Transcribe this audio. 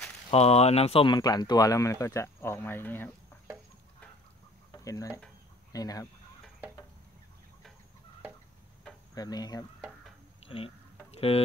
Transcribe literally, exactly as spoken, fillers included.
พอน้ำส้มมันกลั่นตัวแล้วมันก็จะออกมาอย่างนี้ครับ เห็นไหม นี่นะครับ แบบนี้ครับ อันนี้คือ